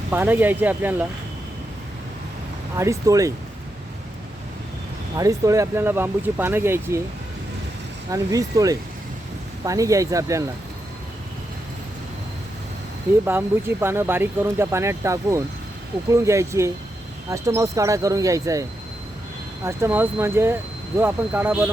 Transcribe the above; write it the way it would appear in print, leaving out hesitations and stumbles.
पानं घ्यायची आपल्याला 2.5 तोळे, 2.5 तोळे आपल्याला बांबूची पानं घ्यायची आहे आणि 20 तोळे पाणी घ्यायचं आपल्याला. ही बांबूची पानं बारीक करून त्या पाण्यात टाकून उकळून घ्यायची आहे. अष्टमांस काढा करून घ्यायचा आहे. अष्टमांस म्हणजे जो आपण काढा बनवतो.